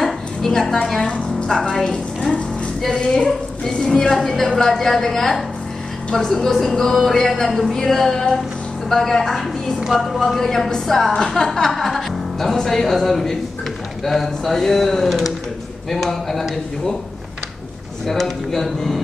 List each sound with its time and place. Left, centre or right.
0.0 s a sound: centre
1.0 s a woman's voice: left; by 16.4 s centre
18.0 s a woman's voice: centre